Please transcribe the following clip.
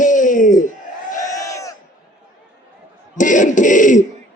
BNP.